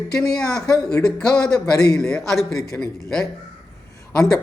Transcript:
பிரச்சனையாக எடுக்காத வரையிலே அது பிரச்சனை இல்லை. அந்த.